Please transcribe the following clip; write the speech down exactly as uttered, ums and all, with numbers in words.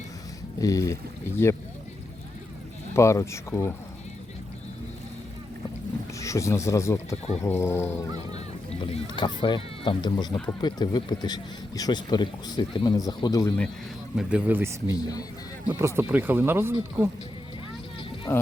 І є парочку щось на зразок такого, блін, кафе, там, де можна попити, випити і щось перекусити. Ми не заходили, не, не дивились меню. Ми просто приїхали на розвідку.